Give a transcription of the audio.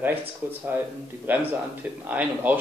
Rechts kurz halten, die Bremse antippen, ein- und